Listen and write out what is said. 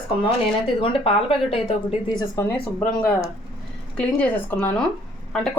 నేనైతే ఇదిగోండి పాల ప్యాకెట్ అయితే ఒకటి తీసేసుకొని శుభ్రంగా క్లీన్ చేసేసుకున్నాను. అంటే.